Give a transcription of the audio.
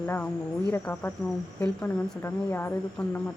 அவங்க உயிரை காப்பாற்றணும், ஹெல்ப் பண்ணுங்கன்னு சொல்கிறாங்க. யாரும் இது பண்ண மாட்டாங்க.